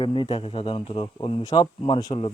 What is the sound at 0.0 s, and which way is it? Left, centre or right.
Speech, centre.